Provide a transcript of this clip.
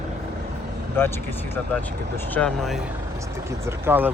Датчики світла, датчики доща має. Ось такі дзеркала.